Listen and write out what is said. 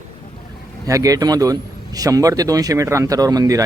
ह्या गेटमधून 100 ते 200 मीटर अंतरावर मंदिर आहे.